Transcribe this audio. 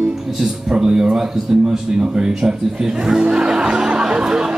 Which is probably alright because they're mostly not very attractive people.